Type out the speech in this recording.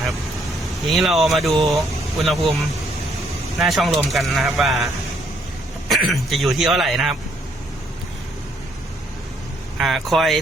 ครับ ทีนี้เรามาดูอุณหภูมิ หน้าช่องลมกันนะครับว่า จะอยู่ที่เท่าไหร่นะครับ คอย